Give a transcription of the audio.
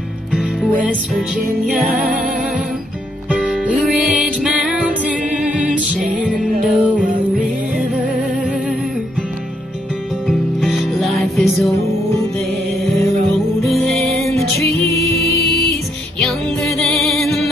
West Virginia, Blue Ridge Mountains, Shenandoah River. Life is old there, older than the trees, younger than the